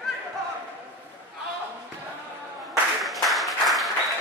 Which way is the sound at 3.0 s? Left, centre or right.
Centre.